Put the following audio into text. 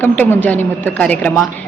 Welcome to ಮುಂಜಾನೆ ಮುತ್ತು ಕಾರ್ಯಕ್ರಮ.